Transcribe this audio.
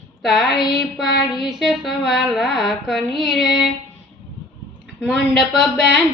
તાળી પાડી છે 1.25 લાખની રે. મંડપ.